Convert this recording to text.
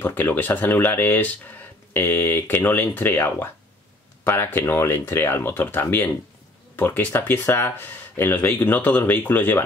Porque lo que se hace anular es que no le entre agua, para que no le entre al motor también. Porque esta pieza en los vehículos, no todos los vehículos llevan.